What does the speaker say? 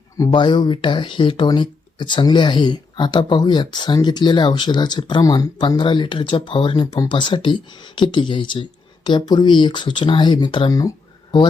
Biovita हे tonic चांगले आहे. आता पाहूयात सांगितलेल्या औषधाचे प्रमाण 15 लिटरच्या फवारणी पंपासाठी किती घ्यायचे. त्यापूर्वी एक सूचना आहे मित्रांनो.